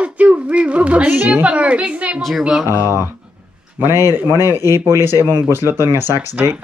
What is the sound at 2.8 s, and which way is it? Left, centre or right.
Speech, right.